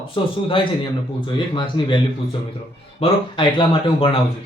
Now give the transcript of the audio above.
શું થાય છે ને એમને પૂછો, એક માર્ક્સની વેલ્યુ પૂછો મિત્રો, બરોબર? આ એટલા માટે હું ભણાવું છું.